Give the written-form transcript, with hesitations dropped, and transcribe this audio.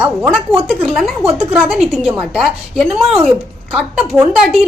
உனக்கு ஒத்துக்கிறலன்னா ஒத்துக்கிறாத நீ திங்க மாட்ட. என்னமோ கட்ட பொண்டாட்டி.